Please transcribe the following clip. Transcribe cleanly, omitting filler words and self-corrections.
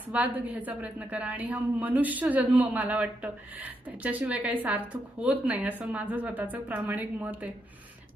आस्वाद घ्यायचा प्रयत्न करा. आणि हा मनुष्य जन्म मला वाटतं त्याच्याशिवाय काही सार्थक होत नाही, असं माझं स्वतःचं प्रामाणिक मत आहे.